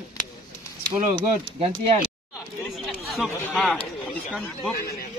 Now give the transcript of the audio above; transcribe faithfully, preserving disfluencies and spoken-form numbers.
Sepuluh, good. Gantian. Sup, ha, habiskan, Bob.